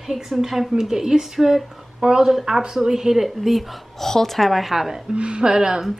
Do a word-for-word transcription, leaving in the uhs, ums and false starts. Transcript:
Take some time for me to get used to it, or I'll just absolutely hate it the whole time I have it. But um,